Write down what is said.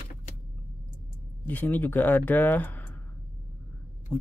Di sini juga ada.